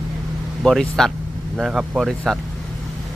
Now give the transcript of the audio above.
บริษัทนะครับ บริษัท